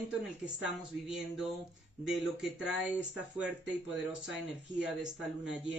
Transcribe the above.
En el que estamos viviendo, de lo que trae esta fuerte y poderosa energía de esta luna llena.